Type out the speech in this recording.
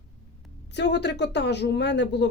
Цього трикотажу у мене було.